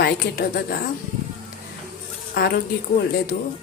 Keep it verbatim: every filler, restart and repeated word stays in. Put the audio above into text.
ಬಾಯಿ ಕೆಟ್ಟೋದಾಗ ಆರೋಗ್ಯಕ್ಕೂ ಒಳ್ಳೆಯದು.